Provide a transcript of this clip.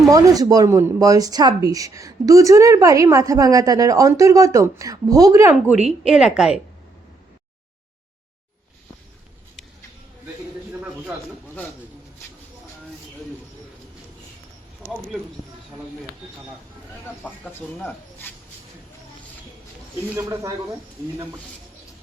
মনোজ বর্মন, বয়স 26। দুজনের বাড়ি মাথাভাঙা থানার অন্তর্গত ভোগরামগুড়ি এলাকায়। পাক্কা চোর না। ইঞ্জিন নাম্বারটা স্যার কোথায়? Engine number.